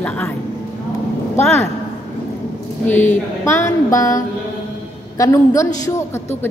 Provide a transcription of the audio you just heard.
La ai. Ba ar, ngi pan ba kan ym don shuh katu ka